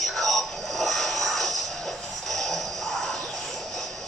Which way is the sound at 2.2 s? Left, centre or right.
Centre.